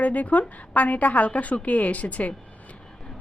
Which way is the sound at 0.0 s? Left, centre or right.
Left.